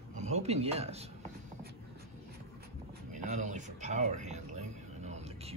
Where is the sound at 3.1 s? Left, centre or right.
Centre.